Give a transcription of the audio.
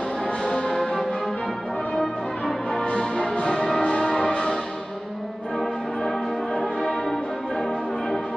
(no speech)